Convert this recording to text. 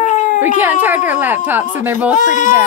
We can't charge our laptops and they're both pretty dead.